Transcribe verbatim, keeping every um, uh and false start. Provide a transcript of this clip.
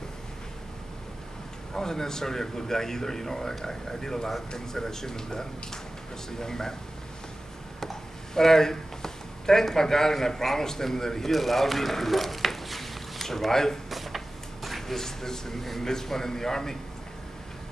I wasn't necessarily a good guy either, you know, I, I, I did a lot of things that I shouldn't have done as a young man. But I thanked my God and I promised him that he allowed me to uh, survive this, this enlistment in the Army.